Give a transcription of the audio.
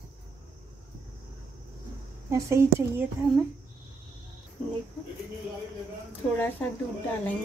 ऐसे ही चाहिए था हमें। देखो थोड़ा सा दूध डालेंगे।